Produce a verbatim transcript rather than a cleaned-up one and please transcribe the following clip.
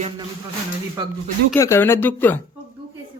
એમના મિત્રો છે ને હજી પગ દુખે દુખે કે હવે નથી દુખતો? પગ દુખે છે.